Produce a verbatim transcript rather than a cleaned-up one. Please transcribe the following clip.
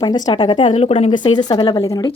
ರೂಪಾಯಿಂದ ಸ್ಟಾರ್ಟ್ ಆಗುತ್ತೆ. ಅದರಲ್ಲೂ ಕೂಡ ನಿಮಗೆ ಸೈಜಸ್ ಅವೈಲಬಲ್ ಇದೆ ನೋಡಿ.